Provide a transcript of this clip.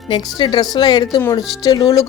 Next ட்ரெஸ்லாம் எடுத்து முடிச்சுட்டு லூலுக்கு.